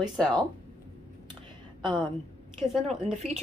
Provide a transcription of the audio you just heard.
Sell. Because then in the future,